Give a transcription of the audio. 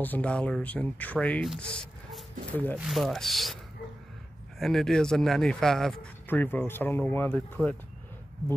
$1,000 in trades for that bus. And it is a 95 Prevost. I don't know why they put blue.